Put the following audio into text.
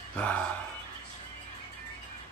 아.